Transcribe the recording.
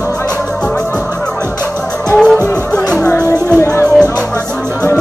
Everything I did.